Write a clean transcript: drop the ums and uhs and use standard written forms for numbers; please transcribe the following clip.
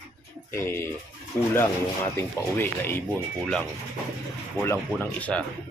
Eh, kulang yung ating pauwi na ibon, kulang. Kulang po ng isa.